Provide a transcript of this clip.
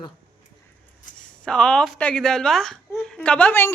Soft ಆಗಿದೆ ಅಲ್ವಾ ಕಬಾಬ್? ಹೆಂಗೆ?